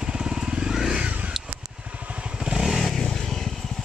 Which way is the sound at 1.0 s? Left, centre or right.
Right.